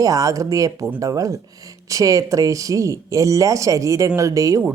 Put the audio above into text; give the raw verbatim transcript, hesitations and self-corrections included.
ആകൃതിയെ പൂണ്ടവൾ, ക്ഷേത്രേശി എല്ലാ ശരീരങ്ങളുടെയും.